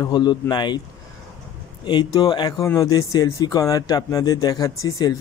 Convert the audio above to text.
হলুদ নাইট। এই তো এখন ওদের সেলফি কর্নারটা আপনাদের দেখাচ্ছি। সেলফি।